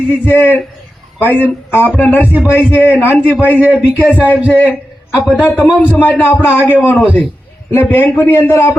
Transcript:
છે ભાઈ, આપણા નરસિંહભાઈ છે, નાનજીભાઈ છે, બીકે સાહેબ છે, આ બધા તમામ સમાજના આપણા આગેવાનો છે. એટલે બેંકની અંદર આપણે.